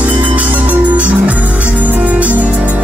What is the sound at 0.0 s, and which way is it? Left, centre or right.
Music, right.